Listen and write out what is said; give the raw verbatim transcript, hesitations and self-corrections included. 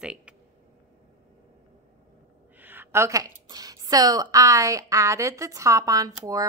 Sake. Okay, so I added the top on for